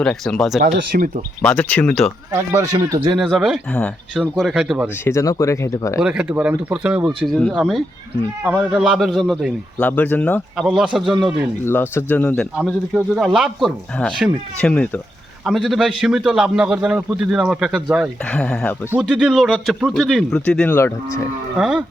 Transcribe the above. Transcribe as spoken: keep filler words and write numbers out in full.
রাখছেন বাজার? বাজার সীমিত। বাজেট সীমিত। একবার সীমিত, জেনে যাবে হ্যাঁ সেজন্য করে খাইতে পারে। সে যেন করে খাইতে পারে। করে খাইতে পারে। আমি তো প্রথমে বলছি যে আমি হুম। আমার এটা লাভের জন্য দেইনি, লাভের জন্য, আবার লসের জন্য দেইনি। লসের জন্য দেন। আমি যদি কেউ যদি লাভ করবো হ্যাঁ। সীমিত। সীমিত। আমি যদি ভাই সীমিত লাভ না করি তাহলে আমি প্রতিদিন আমার প্যাকেজ যায়। হ্যাঁ হ্যাঁ অবশ্যই। প্রতিদিন লোড হচ্ছে, প্রতিদিন। প্রতিদিন লট হচ্ছে। হ্যাঁ।